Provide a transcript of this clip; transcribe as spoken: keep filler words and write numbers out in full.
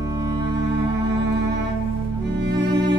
(no speech)